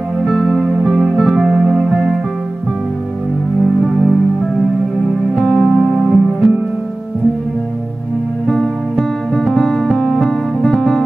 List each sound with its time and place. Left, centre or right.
0.2 s music: centre
3.6 s music: centre
5.4 s music: centre
8.5 s music: centre